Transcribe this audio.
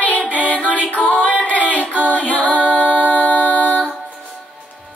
人で乗り越えていこうよ。